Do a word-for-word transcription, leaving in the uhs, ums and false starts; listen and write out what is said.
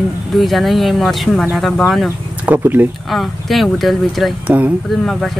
दुईजना यहीँ मर्छौँ भनेर भन्यो कपुरले। अँ, त्यहीँ होटलभित्रै रुममा बसेको।